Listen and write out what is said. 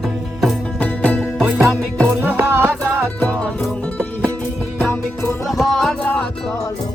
ওই আমি কোলহারা কলঙ্কিনী, আমি কোলহারা কলঙ্কিনী।